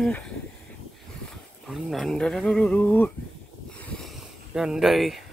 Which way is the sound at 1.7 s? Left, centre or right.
Centre.